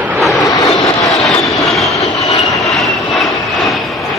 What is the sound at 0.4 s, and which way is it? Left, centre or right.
Vehicle, left.